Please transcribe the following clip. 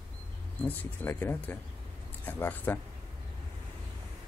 Het ziet er lekker uit, hè? En wachten.